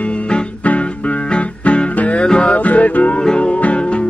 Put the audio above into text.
Te lo aseguro.